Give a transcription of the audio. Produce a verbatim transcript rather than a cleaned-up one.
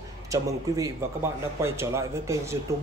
Chào mừng quý vị và các bạn đã quay trở lại với kênh YouTube.